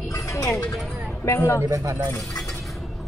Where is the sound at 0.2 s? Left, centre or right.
Left.